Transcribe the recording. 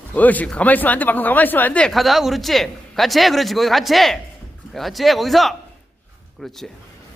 어이씨, 가만히 있으면 안 돼. 마크 가만히 있으면 안 돼. 가다, 그렇지. 같이 해, 그렇지. 거기 같이 해. 같이 해, 거기서. 그렇지.